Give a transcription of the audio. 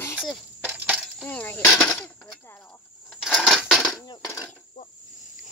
Massive thing right here. Rip that off. Well,